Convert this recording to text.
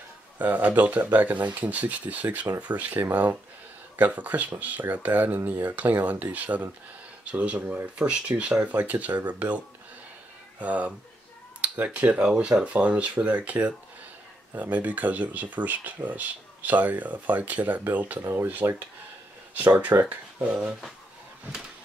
I built that back in 1966 when it first came out. Got it for Christmas. I got that and the Klingon D7. So those are my first two sci-fi kits I ever built. That kit, I always had a fondness for that kit. Maybe because it was the first sci-fi kit I built, and I always liked Star Trek.